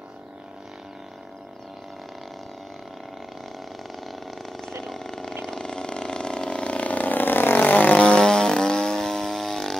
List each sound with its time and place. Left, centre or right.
4.0 s vehicle: centre; by 7.9 s left
7.9 s a sound: left
8.2 s chainsaw: centre